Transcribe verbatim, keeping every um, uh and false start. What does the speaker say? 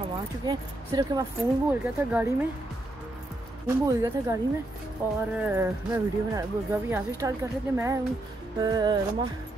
हम आ चुके हैं, सिर्फ कि मैं फ़ोन भूल गया था गाड़ी में, फ़ोन भूल गया था गाड़ी में और मैं वीडियो बना भूल गया। अभी यहाँ से स्टार्ट कर सकते हैं। मैं हूँ रमा।